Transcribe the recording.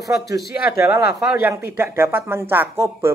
Mufrad juz'i adalah lafal yang tidak dapat mencakup